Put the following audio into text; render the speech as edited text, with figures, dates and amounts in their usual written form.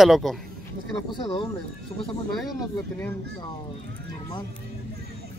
Loco. Es que la puse doble. Supuestamente ellos la tenían normal.